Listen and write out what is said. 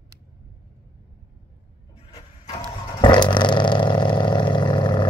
(no speech)